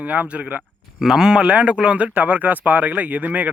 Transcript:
காமிச்சிருக்கிறேன். நம்ம லேண்டுக்குள்ளே வந்து tower cross பாறைகளை எதுவுமே.